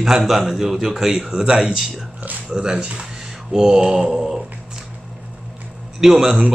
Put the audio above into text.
判断了，就可以合在一起了，合在一起。我六门横。